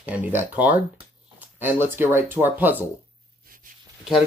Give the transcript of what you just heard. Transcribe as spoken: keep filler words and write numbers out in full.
Hand me that card, and let's get right to our puzzle. The category.